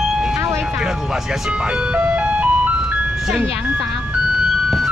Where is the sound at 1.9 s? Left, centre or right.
Right.